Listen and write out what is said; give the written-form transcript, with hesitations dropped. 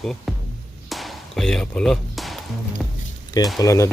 Oh, kaya pala. Kaya pala na.